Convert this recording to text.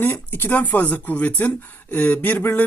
İkiden fazla kuvvetin birbirlerine